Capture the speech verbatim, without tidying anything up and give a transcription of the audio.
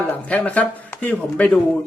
หลังแพ็คนะครับ ที่ผมไปดู